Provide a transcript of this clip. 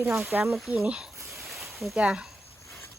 พี่น้องจ้า เมื่อกี้นี่ นี่จ้า